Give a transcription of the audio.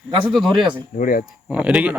গাছে তো ধরে আছে। ধরে আছে। এটা কি?